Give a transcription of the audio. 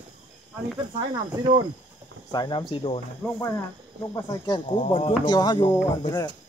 อันนี้เป็นสายน้ำสีโดน สายน้ำสีโดนนะ ลงไปฮะลงไปใส่แกงกูบ่อนจุดเดียวเฮาอยู่อันนี้แหละ